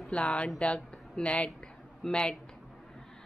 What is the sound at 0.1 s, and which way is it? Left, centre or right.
A woman's voice, centre.